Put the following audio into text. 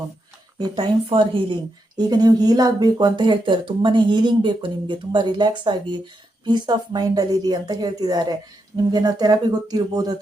A time for healing. ಈಗ ನೀವು heal ಆಗಬೇಕು ಅಂತ ಹೇಳ್ತಾರೆ. ತುಂಬಾನೇ ಹೀಲಿಂಗ್ ಬೇಕು ನಿಮಗೆ. ತುಂಬ ರಿಲ್ಯಾಕ್ಸ್ ಆಗಿ ಪೀಸ್ ಆಫ್ ಮೈಂಡಲ್ಲಿ ಇರಿ ಅಂತ ಹೇಳ್ತಿದ್ದಾರೆ. ನಿಮ್ಗೆ ನಾವು ಥೆರಪಿ ಗೊತ್ತಿರ್ಬೋದು.